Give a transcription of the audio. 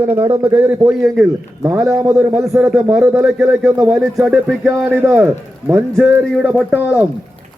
നടന്നു കയറി പോയി എങ്കിൽ നാലാമതൊരു മത്സരത്തെ മറുതലക്കിലേക്കൊന്ന് വലിച്ചടുപ്പിക്കാൻ ഇത് മഞ്ചേരിയുടെ പട്ടാളം.